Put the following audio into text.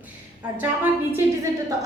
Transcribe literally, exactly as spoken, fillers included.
আর জামার নিচের ডিজাইনটা তো।